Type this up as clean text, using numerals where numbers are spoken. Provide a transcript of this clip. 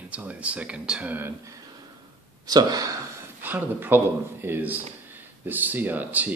It's only the second turn. So, part of the problem is the CRT.